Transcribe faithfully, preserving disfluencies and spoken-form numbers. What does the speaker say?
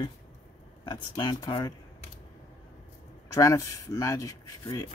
That's land card. Drannith Magistrate.